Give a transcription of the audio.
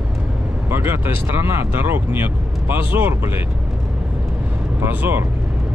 Богатая страна, дорог нет. Позор, блядь. Позор.